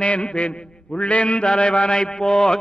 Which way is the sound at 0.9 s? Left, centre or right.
Left.